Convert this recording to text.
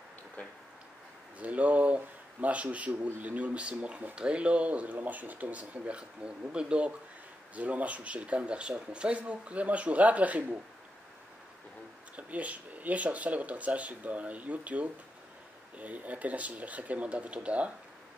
אוקיי. זה לא משהו שהוא לניהול משימות כמו Trello, זה לא משהו לכתוב מסמכים ביחד כמו Google Doc, זה לא משהו של כאן ועכשיו כמו פייסבוק, זה משהו רק לחיבור. עכשיו, אפשר לראות הרצאה שלי ביוטיוב, היה כנס של חקר מדע ותודעה.